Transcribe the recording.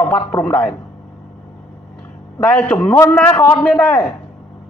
វត្តិព្រំដែន ដែលចំនួនណាក៏អត់មានដែរ។